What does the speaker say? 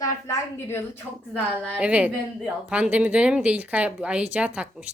Falan giriyordu. Çok güzeller. Evet. Ben de yazdım. Pandemi döneminde ilk ayıcağı takmıştı.